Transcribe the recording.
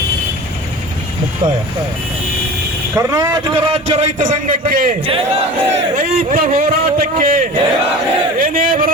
ಮುಕ್ತಾಯ. ಕರ್ನಾಟಕ ರಾಜ್ಯ ರೈತ ಸಂಘಕ್ಕೆ, ರೈತ ಹೋರಾಟಕ್ಕೆ ಏನೇ ಬರ.